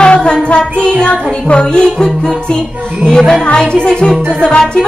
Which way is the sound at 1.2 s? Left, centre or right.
Left.